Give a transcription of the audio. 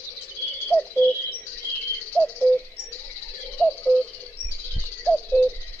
(no speech)